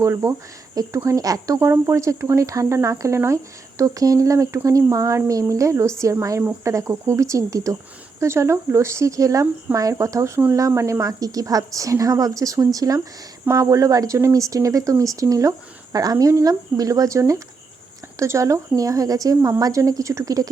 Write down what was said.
বলবো, একটুখানি এত গরম পড়েছে, একটুখানি ঠান্ডা না খেলে নয়। তো খেয়ে নিলাম একটুখানি মা আর মেয়ে মিলে লস্যি। আর মায়ের মুখটা দেখো খুবই চিন্তিত। তো চলো লস্যি খেলাম, মায়ের কথাও শুনলাম, মানে মা কী কী ভাবছে না ভাবছে শুনছিলাম। মা বললো বাড়ির জন্য মিষ্টি নেবে, তো মিষ্টি নিল, আর আমিও নিলাম বিলুবার জন্যে। তো চলো নেওয়া হয়ে গেছে। মাম্মার জন্য কিছু টুকিটাকি।